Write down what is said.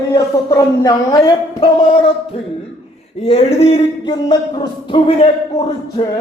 സ്തോത്രം. ന്യായപ്രമാണത്തിൽ എഴുതിയിരിക്കുന്ന ക്രിസ്തുവിനെ കുറിച്ച്.